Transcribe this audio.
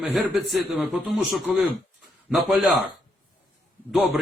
Гербіцидами, тому що коли на полях добре.